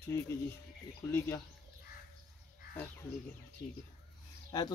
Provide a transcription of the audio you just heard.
ٹھیک ہے جی، یہ کھلی گیا، اے کھلی گیا، ٹھیک ہے۔ اے۔